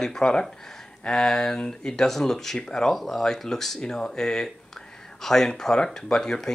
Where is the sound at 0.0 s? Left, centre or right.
Centre.